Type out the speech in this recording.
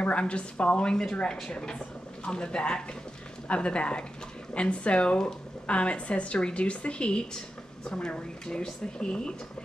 Remember, I'm just following the directions on the back of the bag. And so it says to reduce the heat. So I'm going to reduce the heat.